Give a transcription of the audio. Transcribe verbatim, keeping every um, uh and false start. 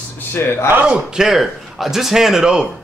Shit, I, I don't care. I just hand it over.